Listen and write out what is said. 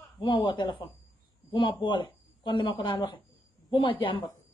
Bu ma woo téléphone, bu ma boole, kon ni ma ko daan waxe, bu ma jàmbat.